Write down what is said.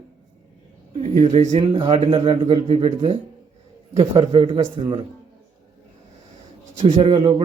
ఈ రెజిన్ హార్డెనర్ రెండు కలిపి పెడితే ఇంకా పర్ఫెక్ట్గా వస్తుంది మనకు. చూశారుగా లోపల.